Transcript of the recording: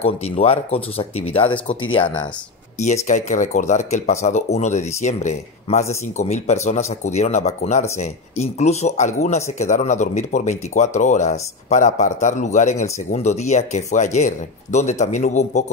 continuar con sus actividades cotidianas. Y es que hay que recordar que el pasado 1 de diciembre, más de 5,000 personas acudieron a vacunarse, incluso algunas se quedaron a dormir por 24 horas para apartar lugar en el segundo día, que fue ayer, donde también hubo un poco